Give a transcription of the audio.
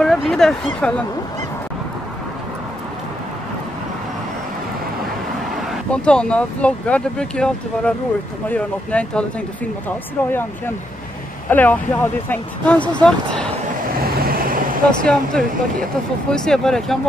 Det blir det ikväll ändå. Spontana vloggar, det brukar ju alltid vara roligt när man gör något när jag inte hade tänkt att filma alls idag egentligen. Eller ja, jag hade ju tänkt. Men som sagt, jag ska hämta ut paketet så får vi se vad det kan vara.